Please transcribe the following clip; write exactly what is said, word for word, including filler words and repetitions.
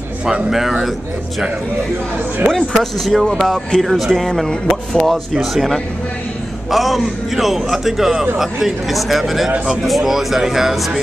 Primary objective. What impresses you about Peter's game, and what flaws do you see in it? Um, you know, I think uh, I think it's evident of the flaws that he has.